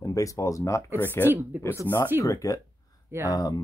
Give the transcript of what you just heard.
And baseball is not cricket. It's team, because it's not cricket. Yeah.